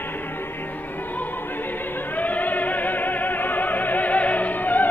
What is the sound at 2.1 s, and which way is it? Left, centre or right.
Music, left.